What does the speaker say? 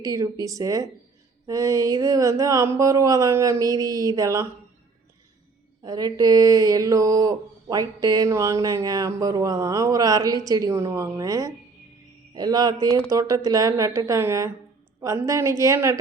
80 rupees. இது வந்து 50 ரூபா தாங்க. மீதி இதெல்லாம் ரெட்டு, எல்லோ, ஒயிட்டுன்னு வாங்கினேங்க. 50 ரூபா தான். ஒரு அரளி செடி ஒன்று வாங்கினேன். எல்லாத்தையும் தோட்டத்தில் நட்டுட்டாங்க. வந்த அன்றைக்கே.